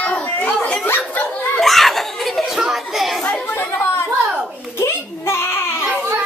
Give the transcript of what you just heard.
Whoa! Get that!